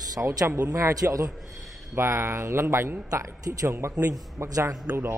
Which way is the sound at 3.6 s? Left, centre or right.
Right.